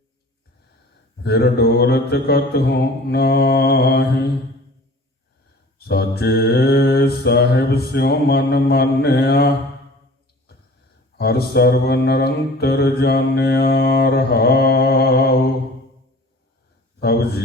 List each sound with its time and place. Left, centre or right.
1.2 s mantra: left
5.8 s mantra: left
11.2 s mantra: left
17.0 s mantra: left